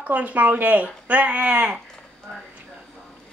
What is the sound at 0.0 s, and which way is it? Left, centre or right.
Speech, right.